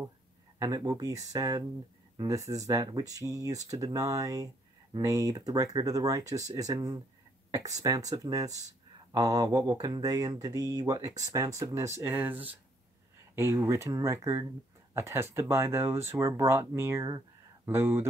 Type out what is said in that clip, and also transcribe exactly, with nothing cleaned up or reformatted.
And it will be said, This is that which ye used to deny. Nay, but the record of the righteous is in expansiveness. Ah, what will convey unto thee what expansiveness is? A written record, attested by those who are brought near. Lo, the